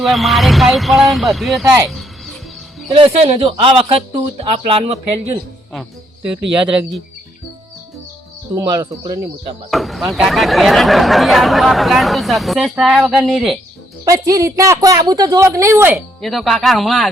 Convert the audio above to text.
હોય, મારે ખાવી પડે ને બધું એ થાય. એટલે છે ને, જો આ વખત તું આ પ્લાનમાં ફેલ ગયો ને, તો એટલું યાદ રાખજે, તું મારો છોકરો નહીં, મુતાબા. પણ કાકા, ગેરંટી આલું, આ પ્લાન તો સક્સેસ થયા વગર નહીં રે. પછી રીતના કોઈ આબુ તો જોવા કે નહીં હોય. એ તો કાકા હમણાં.